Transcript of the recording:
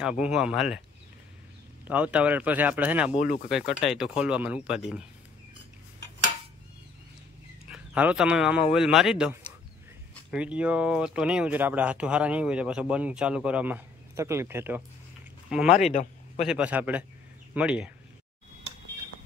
આ ભૂંગવામાં હાલે. તો આવતા વર્ષ પછી આપણે છે ને આ બોલું કે કંઈ કટાય તો ખોલવામાં ઉપાધિ નહીં. હાલો, તમે આમાં ઓઇલ મારી દો. વિડીયો તો નહીં ઉતરે, આપણે હાથું હારા નહીં હોય તો પાછું બંધ ચાલુ કરવામાં તકલીફ છે, તો મારી દઉં, પછી પાછા આપણે મળીએ.